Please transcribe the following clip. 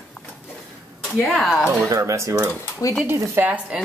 Yeah. Oh, look at our messy room. We did do the fast and